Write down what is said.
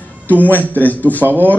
Tú muestres tu favor.